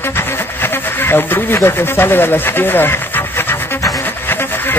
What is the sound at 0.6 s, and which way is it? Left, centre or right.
Speech, left.